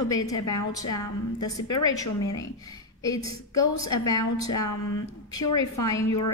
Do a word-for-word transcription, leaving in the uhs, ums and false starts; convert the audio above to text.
Bit about um, the spiritual meaning. It goes about um, purifying your.